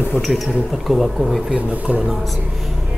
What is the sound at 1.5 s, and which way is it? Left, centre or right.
Speech, right.